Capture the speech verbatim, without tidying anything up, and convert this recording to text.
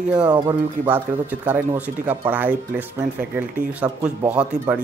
Overview की बात करें तो चितकारा यूनिवर्सिटी का पढ़ाई, प्लेसमेंट, फैकल्टी सब कुछ बहुत ही बढ़िया।